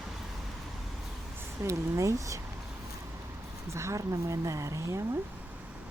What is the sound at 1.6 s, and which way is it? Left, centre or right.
Speech, right.